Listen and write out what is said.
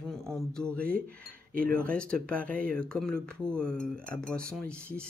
En doré et le reste pareil comme le pot à boisson ici.